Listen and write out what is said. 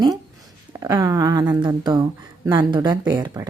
ఆనందంతో నందుడు అని పేరు పెడతారు.